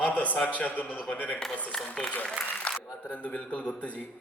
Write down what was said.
ಮಾತ ಸಾಕ್ಷಾತ್ ಅನ್ನೋದು ಬನ್ನಿರಂಗೆ ಮಸ್ತ್ ಸಂತೋಷ. ಮಾತ್ರ ಬಿಲ್ಕುಲ್ ಗೊತ್ತುಜಿ.